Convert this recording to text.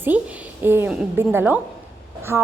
ఈ బిందెలో.